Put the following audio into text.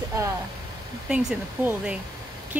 Things in the pool, they keep